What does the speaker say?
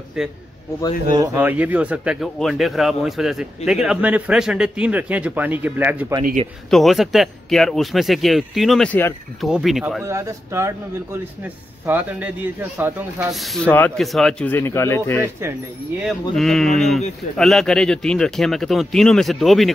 वो हाँ, ये भी हो सकता है कि वो अंडे खराब हो इस वजह से। लेकिन अब मैंने फ्रेश अंडे 3 रखे हैं जापानी के, ब्लैक जापानी के, तो हो सकता है कि यार उसमें से कि तीनों में से यार 2 भी निकाल। याद है स्टार्ट में बिल्कुल इसने 7 अंडे दिए थे, सातों के साथ 7 के साथ चूजे निकाले थे। ये अल्लाह करे जो 3 रखे हैं, मैं कहता हूँ तीनों में से 2 भी।